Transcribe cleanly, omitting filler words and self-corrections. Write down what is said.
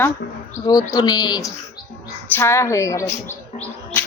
রোদ তো নেই, ছায়া হয়ে গেল তো।